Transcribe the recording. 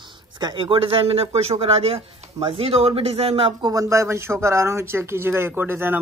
इसका एक और डिज़ाइन मैंने आपको शो करा दिया। मजीद और भी डिज़ाइन मैं आपको one by one show करा रहा हूँ, चेक कीजिएगा। एक और डिज़ाइन।